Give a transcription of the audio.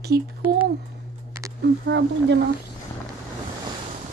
Keep cool. I'm probably gonna.